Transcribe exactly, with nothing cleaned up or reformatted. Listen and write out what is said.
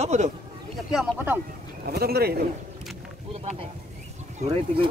Apa tu? Iya, kia mau potong. Apa potong tadi itu? Udah pelantai. Sore tiga.